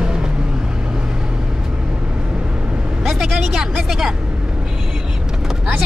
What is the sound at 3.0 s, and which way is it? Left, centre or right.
Speech, centre.